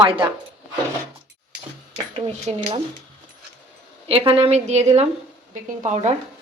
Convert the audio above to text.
ময়দা একটু মিশিয়ে নিলাম। এখানে আমি দিয়ে দিলাম বেকিং পাউডার।